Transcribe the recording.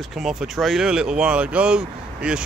Just come off a trailer a little while ago. Here.